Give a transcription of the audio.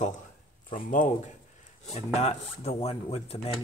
From Moog and not the one with the